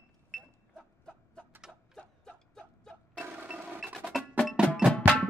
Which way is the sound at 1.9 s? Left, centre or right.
Centre.